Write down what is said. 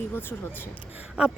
2 বছর হচ্ছে।